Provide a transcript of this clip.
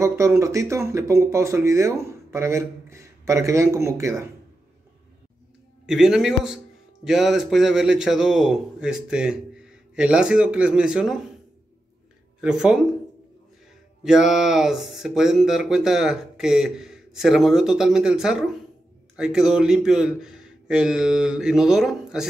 Actuar un ratito, le pongo pausa al video para que vean cómo queda. Y bien amigos, ya después de haberle echado el ácido que les mencionó, el foam, ya se pueden dar cuenta que se removió totalmente el sarro. Ahí quedó limpio el inodoro. Así.